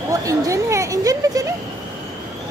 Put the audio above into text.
वो इंजन है, इंजन पे चले।